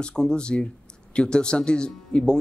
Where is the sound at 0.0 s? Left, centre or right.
Centre.